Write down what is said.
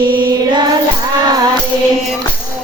રે.